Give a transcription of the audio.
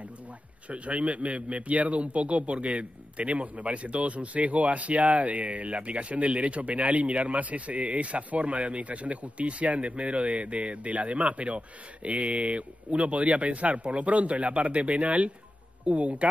Uruguay. Yo ahí me pierdo un poco porque tenemos, me parece todos, un sesgo hacia la aplicación del derecho penal y mirar más esa forma de administración de justicia en desmedro de las demás. Pero uno podría pensar, por lo pronto, en la parte penal hubo un